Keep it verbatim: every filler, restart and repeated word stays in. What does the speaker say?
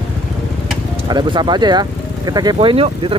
Ada bus apa aja ya? Kita kepoin yuk di terminal.